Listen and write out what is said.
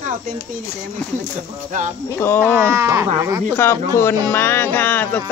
ข้าวเต็มปีนี่แต่ยังไม่ถึงวันเกิด โอ้ ขอบคุณมากค่ะสุข